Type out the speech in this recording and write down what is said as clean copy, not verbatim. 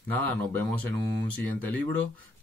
Nada, nos vemos en un siguiente libro.